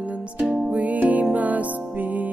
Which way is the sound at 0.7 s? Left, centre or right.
Right.